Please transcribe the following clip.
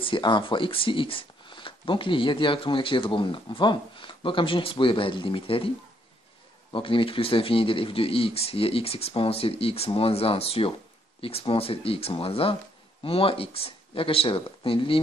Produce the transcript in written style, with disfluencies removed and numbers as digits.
C'est 1 fois x, c'est x. Donc اللي هي directement داكشي اللي طلبوا منا، مفهوم؟ Donc غنمشي نحسبوا دابا هاد ال limite هادي. Donc limite plus l'infini ديال f de x هي x exponentielle x moins 1 sur exponentielle x moins 1 moins x، ياك الشباب؟.